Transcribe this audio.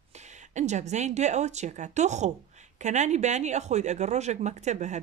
ئنجا بزانین دوای ئەوە چیەکە. تۆ خۆ کە نانی بەیانی ئەخۆیت، ئەگەر ڕۆژێک مەکتەبە.